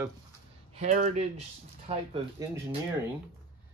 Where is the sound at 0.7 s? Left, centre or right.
Centre.